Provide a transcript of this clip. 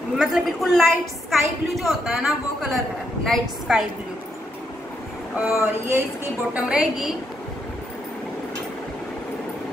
मतलब बिल्कुल light sky blue जो होता है ना वो कलर है, light sky blue. और ये इसकी बॉटम रहेगी।